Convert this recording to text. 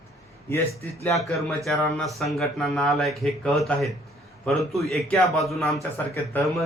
एसटीतल्या कर्मचाऱ्यांना संघटना नालायक हे कळत आहेत, परंतु एका बाजूने आमच्यासारखे तळमळ.